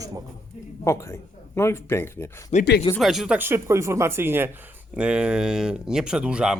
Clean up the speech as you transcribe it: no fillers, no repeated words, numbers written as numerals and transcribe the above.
Okej. No i pięknie. No i pięknie. Słuchajcie, to tak szybko, informacyjnie nie przedłużamy.